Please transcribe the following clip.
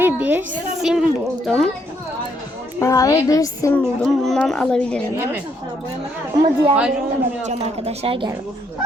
Bir sim buldum. Mavi bir sim buldum. Bundan alabilirim. Ama diğerlerine bakacağım arkadaşlar. Gel.